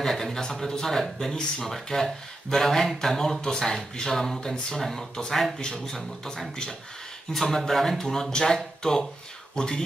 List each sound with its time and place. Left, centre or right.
0.0 s speech: centre
9.6 s speech: centre